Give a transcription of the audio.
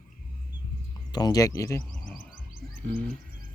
ต้องแยกอีกดิ